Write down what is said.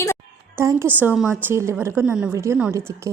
Thank you so much ಇಲ್ಲಿವರೆಗೂ ನನ್ನ video ನೋಡಿದ್ದಕ್ಕೆ.